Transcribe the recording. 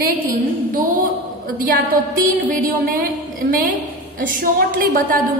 लेकिन 2 या तो 3 वीडियो में मैं शॉर्टली बता दूंगी।